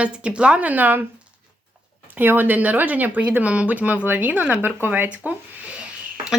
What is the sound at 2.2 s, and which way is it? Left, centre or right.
Speech, right.